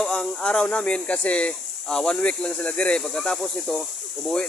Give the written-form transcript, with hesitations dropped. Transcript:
Ang araw namin kasi one week lang sila dire. Pagkatapos nito, umuwi.